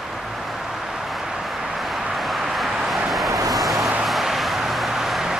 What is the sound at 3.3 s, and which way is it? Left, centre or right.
Vehicle, right.